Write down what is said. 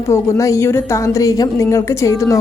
പോകുന്ന ഈ ഒരു താന്ത്രികം നിങ്ങൾക്ക് ചെയ്തു.